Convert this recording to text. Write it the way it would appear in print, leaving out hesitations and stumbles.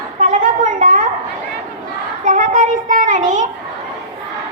కలగకుండా సహకరిస్తానని.